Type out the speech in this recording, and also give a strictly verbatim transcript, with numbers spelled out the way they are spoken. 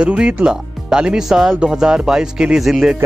ज़रूरी इतला। तालीमी साल दो हज़ार बाईस के लिए जिले।